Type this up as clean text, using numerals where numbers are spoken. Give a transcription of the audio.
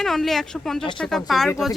Only 150 টাকা পার গজ।